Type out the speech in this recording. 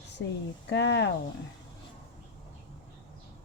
49